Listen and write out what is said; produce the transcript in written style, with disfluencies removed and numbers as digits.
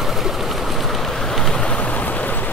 (no speech)